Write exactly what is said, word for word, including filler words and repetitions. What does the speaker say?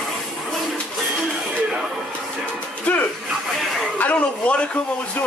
Dude, I don't know what Akuma was doing.